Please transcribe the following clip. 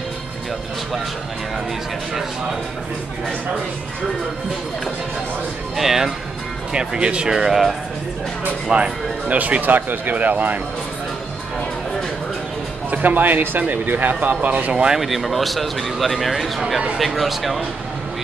Maybe I'll do a splash of onion on these guys. And can't forget your lime. No street taco is good without lime. So come by any Sunday. We do half-off bottles of wine. We do mimosas. We do Bloody Marys. We've got the pig roast going. We